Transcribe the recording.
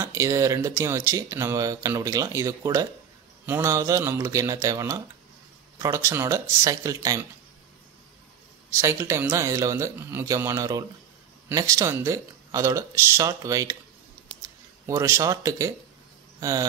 இதை ரெண்டுத்தையும் வச்சு நம்ம கண்டுபிடிக்கலாம். இது கூட மூணாவதாக நம்மளுக்கு என்ன தேவைன்னா ப்ரொடக்ஷனோட cycle time. Cycle time தான் இதில் வந்து முக்கியமான ரோல். நெக்ஸ்ட் வந்து அதோட ஷார்ட் வெயிட். ஒரு ஷார்ட்டுக்கு